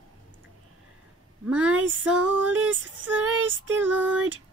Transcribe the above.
My soul is thirsty, Lord.